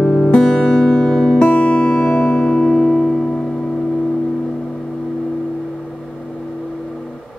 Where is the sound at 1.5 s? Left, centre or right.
Left; by 3.3 s centre.